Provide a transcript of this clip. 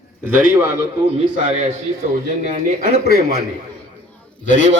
जरी वागतो मी साऱ्याशी सौजन्याने अन प्रेमाने, जरी.